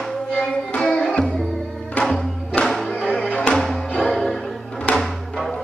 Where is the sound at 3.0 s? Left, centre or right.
Centre.